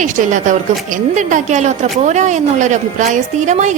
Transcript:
ഇഷ്ടമില്ലാത്തവർക്കും എന്തുണ്ടാക്കിയാലും അത്ര പോരാ എന്നുള്ളൊരു അഭിപ്രായം സ്ഥിരമായി.